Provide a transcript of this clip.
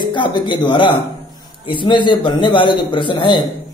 इस काव्य के द्वारा इसमें से बनने वाले जो प्रश्न हैं।